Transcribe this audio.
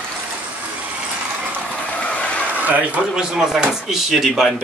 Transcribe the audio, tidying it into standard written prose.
Ich wollte übrigens nochmal sagen, dass ich hier die beiden